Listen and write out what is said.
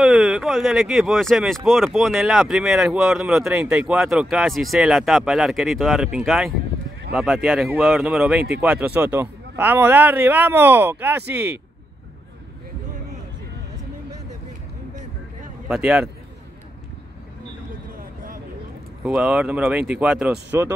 Gol del equipo de Semi Sport. Pone la primera el jugador número 34. Casi se la tapa el arquerito Darry Pincay. Va a patear el jugador número 24, Soto. ¡Vamos, Darry, vamos! ¡Casi! Patear. Jugador número 24, Soto.